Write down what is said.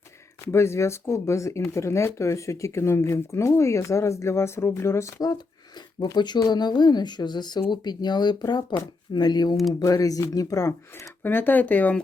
Без зв'язку, без інтернету, ось тільки нам вімкнули. Я зараз для вас роблю розклад, бо почула новину, що ЗСУ підняли прапор на лівому березі Дніпра. Пам'ятаєте, я вам